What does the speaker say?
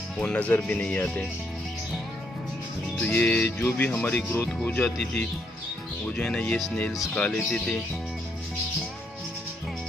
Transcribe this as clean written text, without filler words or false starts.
वो नज़र भी नहीं आते। तो ये जो भी हमारी ग्रोथ हो जाती थी वो जो है ना ये स्नेल्स खा लेते थे।